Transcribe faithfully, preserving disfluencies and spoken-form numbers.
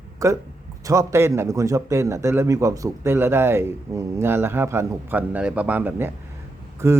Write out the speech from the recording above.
ก็ชอบเต้นนะเป็นคนชอบเต้นนะเต้นแล้วมีความสุขเต้นแล้วได้อืมงานละห้าพันหกพันอะไรประมาณแบบเนี้ย คือ